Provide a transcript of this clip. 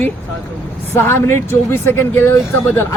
6 minute 24 second गेल्या वेळीचा बदल.